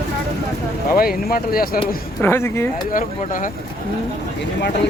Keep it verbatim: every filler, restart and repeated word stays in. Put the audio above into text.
బాబాయ్, ఎన్ని మాటలు చేస్తారు? రోజుకి? ఆదివారం పూట ఎన్ని మాటలు?